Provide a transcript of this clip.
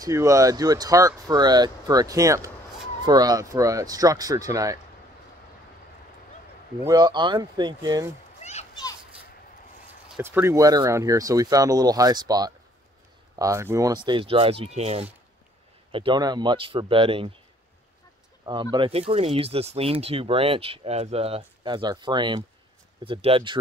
To do a tarp for a camp, for a structure tonight. Well, I'm thinking it's pretty wet around here, so we found a little high spot. We want to stay as dry as we can. I don't have much for bedding, but I think we're going to use this lean-to branch as our frame. It's a dead tree.